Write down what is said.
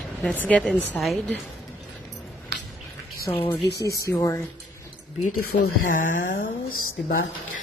Let's get inside. So, this is your beautiful house, diba?